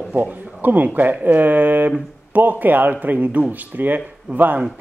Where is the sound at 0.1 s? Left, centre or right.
Right.